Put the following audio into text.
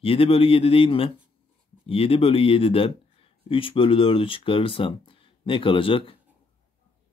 7 bölü 7 değil mi? 7 bölü 7'den 3 bölü 4'ü çıkarırsam ne kalacak?